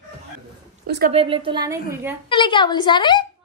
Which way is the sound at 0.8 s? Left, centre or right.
Right.